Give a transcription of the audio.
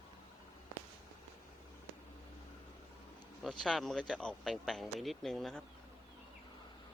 รสชาติมันก็จะออกแปลงๆไปนิดนึงนะครับ